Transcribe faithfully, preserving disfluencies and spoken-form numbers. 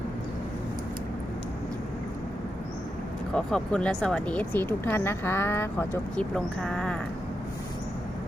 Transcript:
ขอขอบคุณและสวัสดี เอฟ ซี ทุกท่านนะคะ ขอจบคลิปลงค่ะ